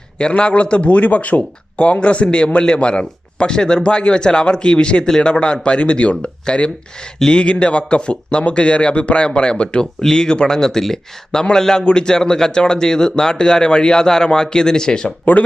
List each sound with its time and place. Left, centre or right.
0.2 s a man's voice: left
15.2 s speech: left